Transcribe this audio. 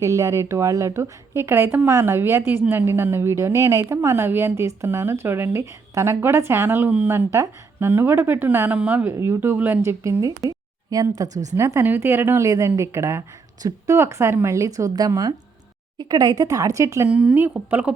వెళ్ళారు ఎటు వాళ్ళు అటు. ఇక్కడైతే మా నవ్య తీసిందండి నన్ను వీడియో, నేనైతే మా నవ్యాని తీస్తున్నాను చూడండి. తనకు కూడా ఛానల్ ఉందంట, నన్ను కూడా పెట్టు నానమ్మ యూట్యూబ్లో అని చెప్పింది. ఎంత చూసినా తనివి తీరడం లేదండి. ఇక్కడ చుట్టూ ఒకసారి మళ్ళీ చూద్దామా. ఇక్కడైతే తాడి చెట్లన్నీ కుప్పలు.